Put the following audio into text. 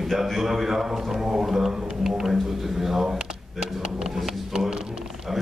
Já de uma virada nós estamos abordando um momento determinado dentro do contexto histórico.